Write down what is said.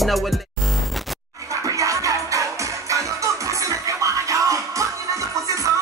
Know.